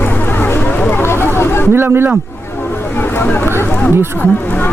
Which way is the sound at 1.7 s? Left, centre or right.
Right.